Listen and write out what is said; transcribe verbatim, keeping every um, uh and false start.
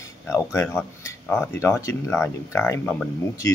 là ok thôi. Đó thì đó chính là những cái mà mình muốn chia.